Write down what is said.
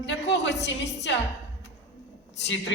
Для кого ці місця? Ці три.